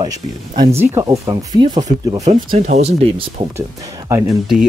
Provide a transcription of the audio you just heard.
Beispiel. Ein Seeker auf Rang 4 verfügt über 15.000 Lebenspunkte. Ein MD